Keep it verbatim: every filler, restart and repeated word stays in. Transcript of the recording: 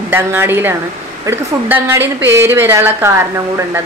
Food അങ്ങാടിയിലാണ്. ഇവിടേക്ക് food അങ്ങാടി എന്ന് പേര് വരാനുള്ള കാരണം കൂടെ ഉണ്ട്.